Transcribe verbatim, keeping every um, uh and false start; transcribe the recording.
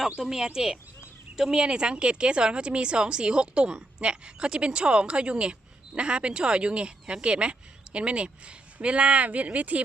ดอกตัวเมียเจ๊ ตัวเมียเนี่ยสังเกตเกสรเขาจะมีสองสี่หกตุ่มเนี่ยเขาจะเป็นช่อของเขาอยู่ไงนะคะ เป็นช่ออยู่ไงสังเกตไหมเห็นไหมนี่ เวลาวิธี